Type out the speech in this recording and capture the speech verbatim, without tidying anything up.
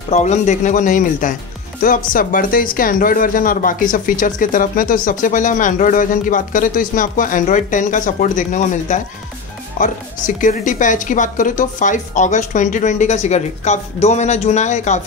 Problem देखने को नहीं मिलता है। तो अब सब बढ़ते हैं इसके एंड्रॉयड वर्जन और बाकी सब फीचर्स के तरफ में। तो सबसे पहले हम एंड्रॉयड वर्जन की बात करें तो इसमें आपको एंड्रॉयड टेन का सपोर्ट देखने को मिलता है। और सिक्योरिटी पैच की बात करें तो फाइव अगस्त ट्वेंटी ट्वेंटी का सिक्योरिटी, काफ़ी दो महीना जूना है, काफ़ी।